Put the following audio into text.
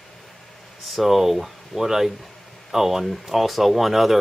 So what I, oh, and also one other